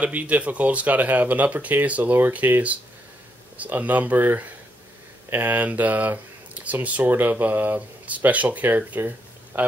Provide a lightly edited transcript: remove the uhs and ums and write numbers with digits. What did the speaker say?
To be difficult. It's got to have an uppercase, a lowercase, a number, and some sort of special character. I